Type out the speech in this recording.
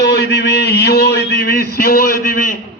ಇದೀವಿ, EO ಇದೀವಿ, CO ಇದೀವಿ.